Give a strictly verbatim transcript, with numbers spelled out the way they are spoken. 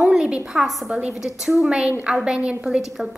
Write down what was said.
Only be possible if the two main Albanian political.